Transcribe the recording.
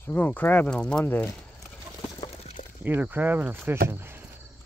So we're going crabbing on Monday. Either crabbing or fishing.